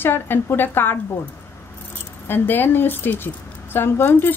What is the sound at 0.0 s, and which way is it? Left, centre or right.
Speech, left.